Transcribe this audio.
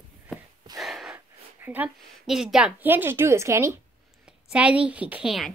This is dumb. He can't just do this, can he? Sadly, he can.